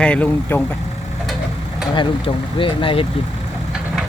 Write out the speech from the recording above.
ให้ลุงจงไป เอาให้ลุงจงเรียกนายเฮ็ดกิน